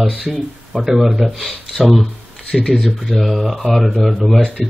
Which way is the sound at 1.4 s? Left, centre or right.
Centre.